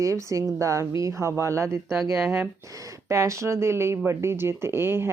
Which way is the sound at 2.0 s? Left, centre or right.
Centre.